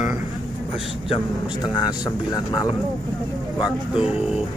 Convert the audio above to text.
Pas jam 8.30 malam waktu.